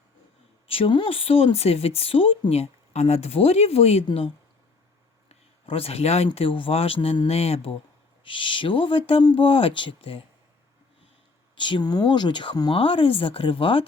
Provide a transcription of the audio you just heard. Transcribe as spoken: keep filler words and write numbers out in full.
Чому сонце відсутнє, а на дворі видно? Розгляньте уважне небо. Що ви там бачите? Чи можуть хмари закривати